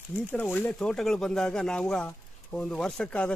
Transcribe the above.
ಈ ಥರ ಒಳ್ಳೆ ತೋಟಗಳು ಬಂದಾಗ ನಾವು ಒಂದು ವರ್ಷಕ್ಕಾದ.